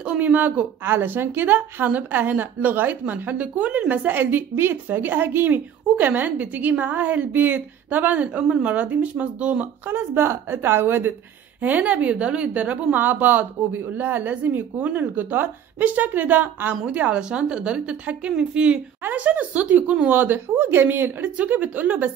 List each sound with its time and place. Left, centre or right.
0.0 s speech: right
9.8 s a woman's voice: right